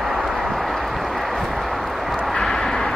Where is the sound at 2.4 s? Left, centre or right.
Centre.